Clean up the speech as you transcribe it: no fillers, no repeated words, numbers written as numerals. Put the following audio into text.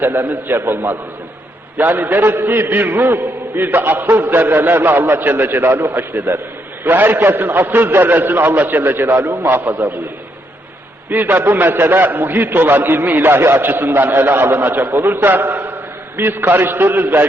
Meselemiz cerh olmaz bizim. Yani deriz ki bir ruh, bir de asıl zerrelerle Allah Celle Celaluhu haşreder. Ve herkesin asıl zerresini Allah Celle Celaluhu muhafaza buyurur. Bir de bu mesele muhit olan ilmi ilahi açısından ele alınacak olursa, biz karıştırırız belki.